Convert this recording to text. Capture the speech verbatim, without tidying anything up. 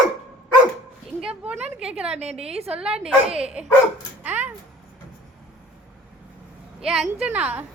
எங்கே போனேன்னு கேட்குறானேடி, சொல்லாண்டி. ஆ, ஏ அஞ்சனா.